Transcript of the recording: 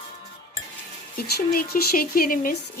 İçindeki şekerimiz